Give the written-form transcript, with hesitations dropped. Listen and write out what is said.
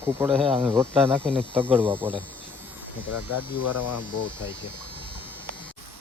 પડે છે અને રોટલા નાખીને તગડવા પડે, નકર આ ગાડીવાળામાં બહુ થાય છે.